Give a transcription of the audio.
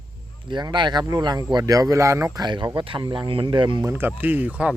เลี้ยงได้ครับลูกรังกวดเดี๋ยวเวลานกไข่เขาก็ทำรังเหมือนเดิมเหมือนกับที่คอก